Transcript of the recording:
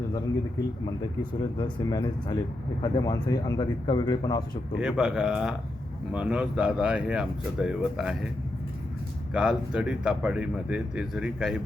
जरांगे देखील म्हणतात की सुरेश धस हे मॅनेज झालेत. एखाद्या माणसाच्या अंगात इतका वेगळेपणा असू शकतो. हे बघा, मनोज दादा हे आमचं दैवत आहे. काल तडी तापाडीमध्ये ते जरी काही